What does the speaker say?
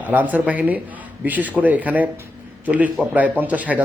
আর answer বাহিনী বিশেষ করে এখানে 40 প্রায় 50-60।